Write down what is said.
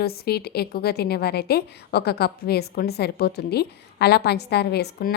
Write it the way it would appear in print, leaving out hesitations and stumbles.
Sweet ఎక్కువగా తినేవారైతే ఒక cup వేసుకుంటే సరిపోతుంది. అలా పంచదార వేసుకున్న.